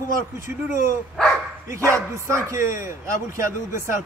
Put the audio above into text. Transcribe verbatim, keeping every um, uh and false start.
کومار کوچولو رو یکی از دوستان که قبول کرده بود به سر.